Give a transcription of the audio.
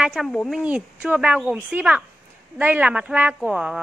240.000, chưa bao gồm ship ạ. Đây là mặt hoa của.